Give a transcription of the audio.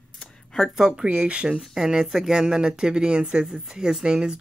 Heartfelt Creations, and it's again the Nativity, and says his name is